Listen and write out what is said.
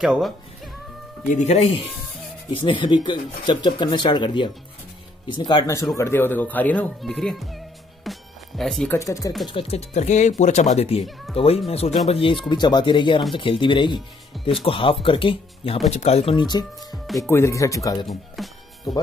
क्या होगा, ये दिख रहा है, इसने अभी चप चप करना स्टार्ट कर दिया, इसने काटना शुरू कर दिया। वो देखो खा रही है ना, वो दिख रही है, ऐसी कच कच कर कच कच कच करके पूरा चबा देती है। तो वही मैं सोच रहा हूँ बस ये इसको भी चबाती रहेगी, आराम से खेलती भी रहेगी। तो इसको हाफ करके यहाँ पर चिपका देता हूँ नीचे, एक को इधर की साइड चिपका देता हूँ। तो बस।